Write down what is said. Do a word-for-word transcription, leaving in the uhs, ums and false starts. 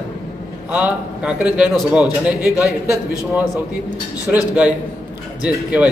આ કાંકરેજ ગાયનો સ્વભાવ છે અને એ ગાય એટલે જ વિશ્વમાં સૌથી શ્રેષ્ઠ ગાય જે કહેવાય.